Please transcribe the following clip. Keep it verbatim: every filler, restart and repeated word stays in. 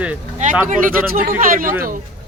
তারপরে একেবারে নিজের ছোট ধরেন বিক্রি করে দিবেন। ভাইয়ের মতো।